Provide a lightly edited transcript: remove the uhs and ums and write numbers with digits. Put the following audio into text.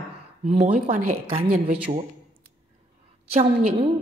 Mối quan hệ cá nhân với Chúa. Trong những